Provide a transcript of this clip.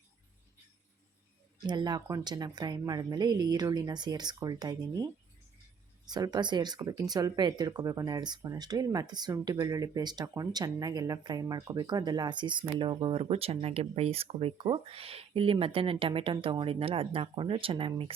ಎಲ್ಲ ಹಾಕ್ಕೊಂಡು ಚೆನ್ನಾಗಿ ಫ್ರೈ ಮಾಡಿದ್ಮೇಲೆ ಇಲ್ಲಿ ಈರುಳ್ಳಿನ ಸೇರಿಸ್ಕೊಳ್ತಾ ಇದ್ದೀನಿ. ಸ್ವಲ್ಪ ಸೇರಿಸ್ಕೋಬೇಕು, ಇನ್ನು ಸ್ವಲ್ಪ ಎತ್ತಿಡ್ಕೋಬೇಕು ಒಂದು 2 ಸ್ಪೂನಷ್ಟು. ಇಲ್ಲಿ ಮತ್ತೆ ಶುಂಠಿ ಬೆಳ್ಳುಳ್ಳಿ ಪೇಸ್ಟ್ ಹಾಕ್ಕೊಂಡು ಚೆನ್ನಾಗೆಲ್ಲ ಫ್ರೈ ಮಾಡ್ಕೋಬೇಕು. ಅದೆಲ್ಲ ಹಸಿ ಸ್ಮೆಲ್ ಹೋಗೋವರೆಗೂ ಚೆನ್ನಾಗಿ ಬೇಯಿಸ್ಕೋಬೇಕು. ಇಲ್ಲಿ ಮತ್ತೆ ನಾನು ಟೊಮೆಟೊನ ತೊಗೊಂಡಿದ್ನಲ್ಲ, ಅದನ್ನ ಹಾಕ್ಕೊಂಡು ಚೆನ್ನಾಗಿ ಮಿಕ್ಸ್.